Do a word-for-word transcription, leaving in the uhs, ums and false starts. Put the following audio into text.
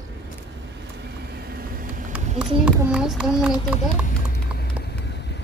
Mulțumim frumos, domnule Tudor.